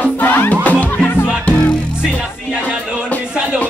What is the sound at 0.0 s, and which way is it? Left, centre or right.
Music, left.